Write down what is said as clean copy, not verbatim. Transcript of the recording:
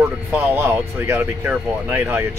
And fall out, so you got to be careful at night how you